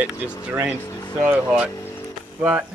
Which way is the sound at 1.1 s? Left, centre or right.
Right.